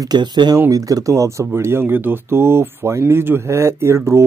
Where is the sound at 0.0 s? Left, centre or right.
Right.